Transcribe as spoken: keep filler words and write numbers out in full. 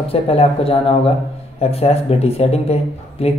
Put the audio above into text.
सबसे पहले आपको जाना होगा एक्सेसिबिलिटी सेटिंग पे क्लिक।